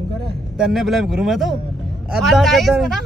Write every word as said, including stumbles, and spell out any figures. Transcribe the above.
तन्ने ब्लेम करूं मैं तो। अद्धा कद्दा।